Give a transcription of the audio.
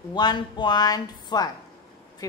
1.5.